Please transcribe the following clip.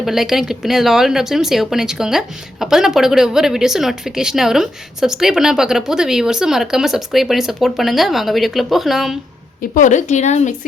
Bell ஐக்கானை click பண்ணி அதில் ஆல் ஆப்ஷனும் சேவ் பண்ணி வச்சுக்கோங்க. அப்போ தான் நான் போடக்கூடிய ஒவ்வொரு வீடியோஸும் நோட்டிஃபிகேஷனாக வரும். சப்ஸ்கிரைப் பண்ணால் பார்க்குற புது வியூவர்ஸும் மறக்காமல் சப்ஸ்கிரைப் பண்ணி சப்போர்ட் பண்ணுங்கள். வாங்க வீடியோக்குள்ளே போகலாம். இப்போ ஒரு க்ளீனான மிக்ஸி.